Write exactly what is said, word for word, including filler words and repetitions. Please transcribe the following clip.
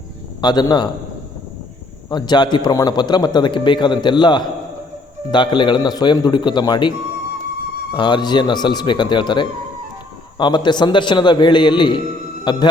ಅದನ್ನು ಜಾತಿ ಪ್ರಮಾಣ ಪತ್ರ ಮತ್ತು ಅದಕ್ಕೆ ಬೇಕಾದಂಥ ಎಲ್ಲ ದಾಖಲೆಗಳನ್ನು ಸ್ವಯಂ ದೃಢೀಕೃತ ಮಾಡಿ ಅರ್ಜಿಯನ್ನು ಸಲ್ಲಿಸಬೇಕಂತ ಹೇಳ್ತಾರೆ. ಮತ್ತು ಸಂದರ್ಶನದ ವೇಳೆಯಲ್ಲಿ ಅಭ್ಯರ್ಥಿ.